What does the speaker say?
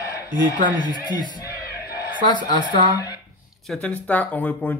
Il réclame justice. Face à ça, certaines stars ont répondu.